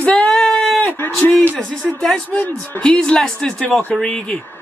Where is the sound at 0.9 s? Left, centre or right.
Left.